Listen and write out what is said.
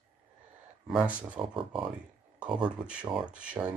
Massive upper body covered with short, shiny.